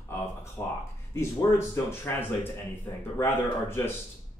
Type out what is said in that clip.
of a clock. These words don't translate to anything, but rather are just